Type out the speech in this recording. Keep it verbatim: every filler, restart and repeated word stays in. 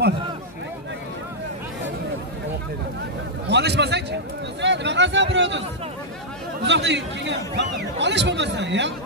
Olishmasak, nima qilasan birovni? Uzoqdan kelgan olish bo'lmasa, ya.